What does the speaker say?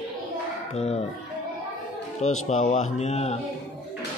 B. Terus bawahnya.